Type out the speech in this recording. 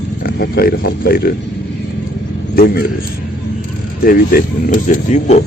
Yani hak ayrı, halk ayrı demiyoruz. Tevhid ehlinin özelliği bu.